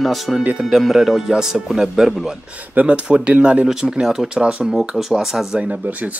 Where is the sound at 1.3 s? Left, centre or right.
Centre.